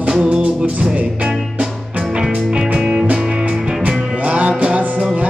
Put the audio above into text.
Fool would take. I've got some.